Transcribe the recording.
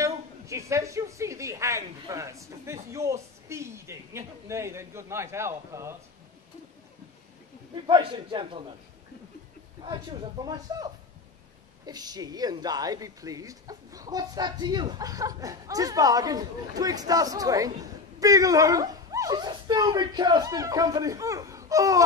She says she'll see thee hanged first. Is this your speeding? Nay, then good night our part. Be patient, gentlemen. I choose her for myself. If she and I be pleased, what's that to you? 'Tis bargain twixt us twain. Being alone, she shall still be cursed in company. Oh,